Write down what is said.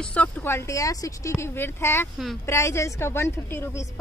Soft quality है, 60 की width है, प्राइस है इसका 150 रुपीज।